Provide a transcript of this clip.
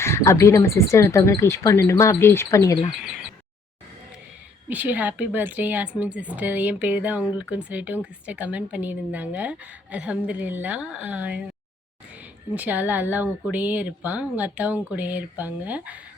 அப்படியே நம்ம சிஸ்டர் ஒருத்தவங்களுக்கு விஷ் பண்ணணுமா, அப்படியே விஷ் பண்ணிடலாம். Wish you happy birthday Yasmin sister. என் பேர் தான் உங்களுக்குன்னு சொல்லிட்டு உங்கள் சிஸ்டர் கமெண்ட் பண்ணியிருந்தாங்க. அல்ஹம்துலில்லா, இன்ஷா அல்லாஹ் அல்லாஹ் உங்கள் கூடயே இருப்பான், உங்கள் அத்தா உங்க கூடயே இருப்பாங்க.